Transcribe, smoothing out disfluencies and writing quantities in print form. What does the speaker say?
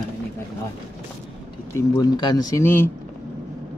Nah, ini kawan-kawan, ditimbunkan sini.